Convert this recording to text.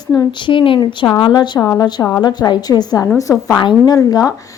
నుంచి నేను చాలా చాలా చాలా ట్రై చేశాను. సో ఫైనల్గా